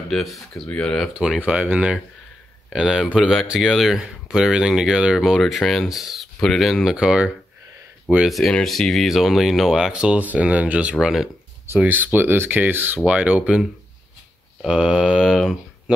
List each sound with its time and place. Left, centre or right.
0.1 s speech: centre
1.4 s speech: centre
8.3 s speech: centre
11.8 s speech: right
14.7 s speech: centre